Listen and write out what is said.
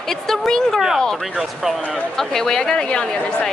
It's the ring girl. Yeah, the ring girl's crawling out. Okay, wait, I got to get on the other side.